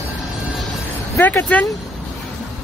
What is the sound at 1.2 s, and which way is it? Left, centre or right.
Speech, left.